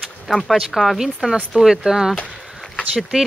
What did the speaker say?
Там пачка Винстона стоит 4.